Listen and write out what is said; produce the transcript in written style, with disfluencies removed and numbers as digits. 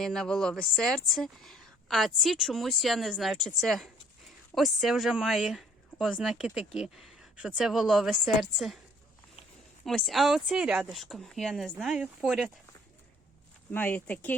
На волове серце. А ці чомусь я не знаю, чи це ось це вже має ознаки такі, що це волове серце. Ось, а оцей рядишком, я не знаю, поряд має такий.